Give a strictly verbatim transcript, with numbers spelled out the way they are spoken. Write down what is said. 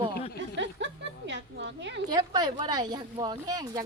อยากบอกแฮง เก็บไปบ่ได้อยากบอกแห้งอยาก